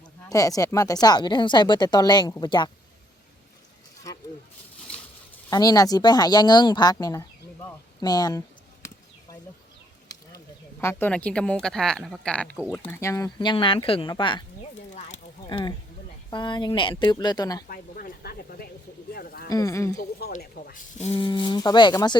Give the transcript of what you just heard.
แท้แซดมาแต่เช้าอยู่ได้ สงสัยเบิดแต่ตอนแลงพู้นบ่จัก อันนี้น่ะสิไปให้ยายเงิงผักนี่นะ อันนี้บ่ แม่น ไปเลย งามแท้ๆ ผักโตน่ะกินกับหมูกระทะนะ ผักกาดกูดนะ ยังนานเคิ่งเนาะป้า โอ้ย ยังหลายของห่อ ป้า ยังแน่นตึบเลยโตน่ะ ไปบ่มาน่ะ ตัดให้ป้าแบะสุกเดียวแล้วก็ถุงพอแหละ เพราะว่า ป้าแบะก็มาซื้อ